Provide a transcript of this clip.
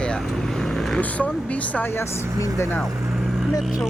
Luzon, Visayas, Mindanao, Metro.